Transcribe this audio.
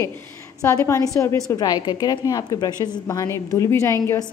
सादे पानी से, और फिर इसको ड्राई करके रख लें। आपके ब्रशेज़ इस बहाने धुल भी जाएंगे और।